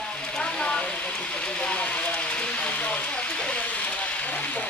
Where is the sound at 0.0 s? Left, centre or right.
Centre.